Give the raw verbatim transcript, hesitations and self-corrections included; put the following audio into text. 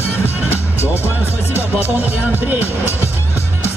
Топаем, спасибо, Платон и Андрей.